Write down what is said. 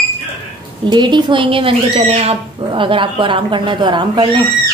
Late ही सोएंगे। मैंने कहा चलें आप, अगर आपको आराम करना है तो आराम कर लें।